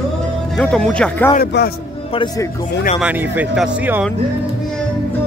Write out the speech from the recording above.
Noto muchas carpas, parece como una manifestación.